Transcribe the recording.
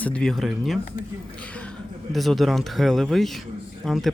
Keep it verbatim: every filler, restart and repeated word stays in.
дві гривні. Дезодорант гелевий.